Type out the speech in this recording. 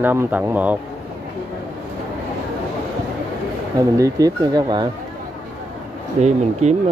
5 tặng 1. Thôi mình đi tiếp nha các bạn. Đi mình kiếm.